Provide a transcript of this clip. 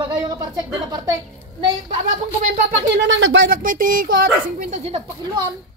Kayo nga parcheck din na parte. Nay, babapang ko may papakilo nang nagbayad pa iti ko ati 50 din nagpakiluan.